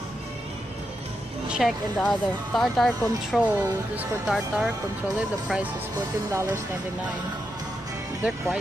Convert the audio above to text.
Check in the other. Tartar control. This for tartar control. The price is $14.99. They're quite